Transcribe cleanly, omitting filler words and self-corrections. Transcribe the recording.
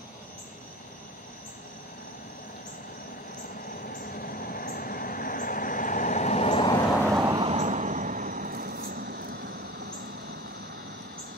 (no speech)